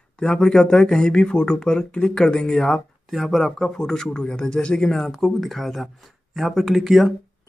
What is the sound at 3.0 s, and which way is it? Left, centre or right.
Speech, centre.